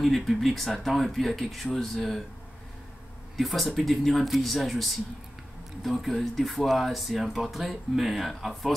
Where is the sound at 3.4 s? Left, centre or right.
Centre.